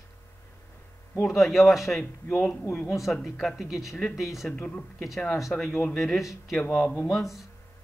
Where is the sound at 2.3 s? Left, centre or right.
Left.